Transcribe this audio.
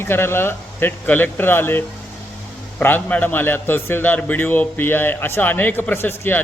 करायला थेट कलेक्टर आले, प्रांत मॅडम आल्या, तहसीलदार, BDO, PI अशा अनेक प्रशासकीय.